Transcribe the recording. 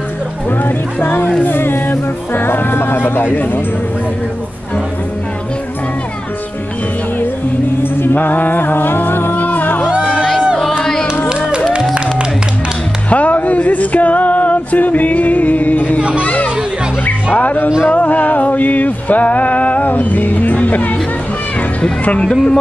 What if I never found Parang kumakaba tayo, eh, no? My heart. Nice voice. How did this come to me? I don't know how you found me. But from the